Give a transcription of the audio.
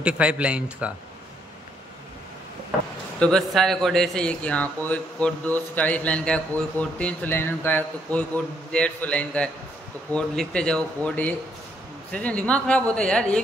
45 lines का। तो बस सारे कोड ऐसे ही है कि हाँ कोई कोड 240 लाइन का है, कोई कोड 300 लाइन का है, तो कोई कोड 150 लाइन का है। तो कोड लिखते जाओ, कोड ये सच में दिमाग ख़राब होता है यार। एक।